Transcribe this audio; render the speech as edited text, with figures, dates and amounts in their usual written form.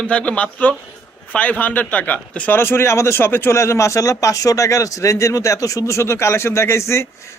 থাকবে মাত্র 500 টাকা। তো সরাসরি আমাদের শপে চলে আসবে। মাশাআল্লাহ, 500 টাকার রেঞ্জের মধ্যে এত সুন্দর সুন্দর কালেকশন দেখাইছি।